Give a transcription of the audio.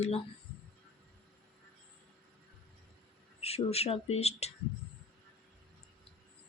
দিলাম। সরষা পেস্ট।